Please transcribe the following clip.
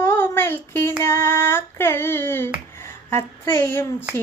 ഓമൽക്കിനാക്കൾ അത്രയും.